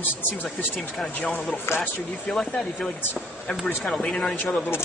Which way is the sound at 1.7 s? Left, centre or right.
Left.